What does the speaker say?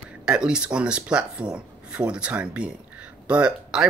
At least on this platform for the time being. But I